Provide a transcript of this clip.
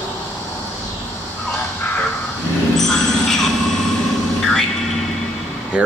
Here.